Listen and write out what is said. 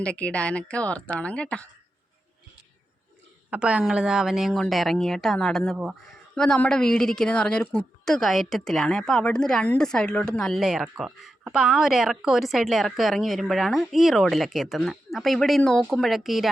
ഒക്കെ ഇടാനൊക്കെ ഓർത്തോണം കേട്ടോ. അപ്പോൾ ഞങ്ങളിത് അവനെയും കൊണ്ട് ഇറങ്ങി കേട്ടോ, നടന്നു പോവാം. അപ്പോൾ നമ്മുടെ വീടിരിക്കുന്നതെന്ന് പറഞ്ഞൊരു കുത്ത് കയറ്റത്തിലാണ്. അപ്പോൾ അവിടുന്ന് രണ്ട് സൈഡിലോട്ട് നല്ല ഇറക്കം. അപ്പോൾ ആ ഒരു ഇറക്കം, ഒരു സൈഡിൽ ഇറക്കം ഇറങ്ങി വരുമ്പോഴാണ് ഈ റോഡിലൊക്കെ എത്തുന്നത്. അപ്പോൾ ഇവിടെ നോക്കുമ്പോഴൊക്കെ ഈ